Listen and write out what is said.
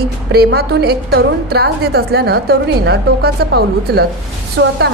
प्रेमातून एक तरुण त्रास देत असल्यानं तरुणीनं टोकाचं पाऊल उचलत स्वतः.